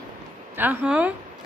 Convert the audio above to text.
Aham.